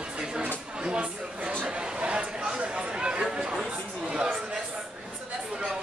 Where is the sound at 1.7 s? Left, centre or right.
Right.